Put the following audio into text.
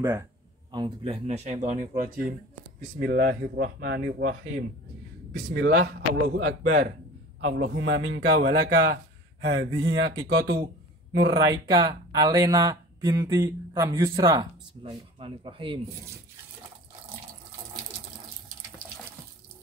A'udzubillahi minasyaitonirrajim. Bismillahirrahmanirrahim. Bismillah, Allahu Akbar. Allahumma minka walaka hadhihi haqiqatu Nurraika Alena binti Ramyusra. Bismillahirrahmanirrahim.